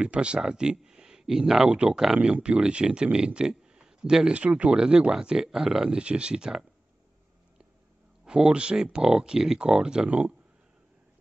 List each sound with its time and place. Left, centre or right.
0.0 s speech: right
0.4 s a sound: centre
1.2 s speech: centre
1.7 s speech: right
3.3 s a sound: right
4.3 s speech: right
4.7 s speech: right
5.9 s speech: right
8.3 s speech: right
10.0 s speech: right